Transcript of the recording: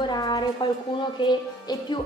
Qualcuno che è più